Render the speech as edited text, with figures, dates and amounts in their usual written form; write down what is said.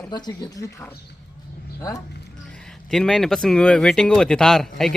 एकदाची घेतली थार हा? 3 महिन्यापासून वेटिंग होती थार, आहे की?